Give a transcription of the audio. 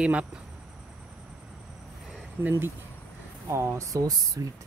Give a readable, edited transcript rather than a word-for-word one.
Came up. Nandi. Oh, so sweet.